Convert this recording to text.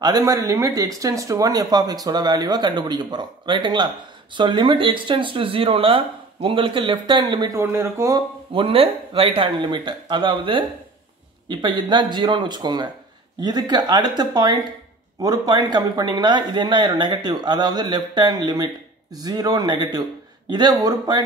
அதே மாதிரி limit x tends to 1 f of எக்ஸோட வேல்யூவை கண்டுபிடிக்க போகிறோம், ரைட்டுங்களா? So limit x tends to 0னா உங்களுக்கு left hand limit ஒன்று இருக்கும், ஒன்று right hand limit. அதாவது இப்போ இதுதான் ஜீரோன்னு வச்சுக்கோங்க. இதுக்கு அடுத்த பாயிண்ட் ஒரு பாயிண்ட் கம்மி பண்ணிங்கன்னா இது என்ன ஆயிரும்? நெகட்டிவ். அதாவது left hand limit 0 negative. இதே ஒரு பாயிண்ட்.